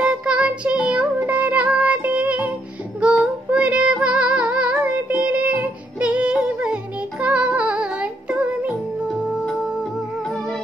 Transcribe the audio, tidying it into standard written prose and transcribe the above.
കാഞ്ചിയുണരാതെ ഗോപുരവാതിലിൽ ദേവനെ കാത്തു നിന്നു.